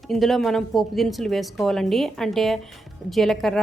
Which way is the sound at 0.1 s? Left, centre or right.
Centre.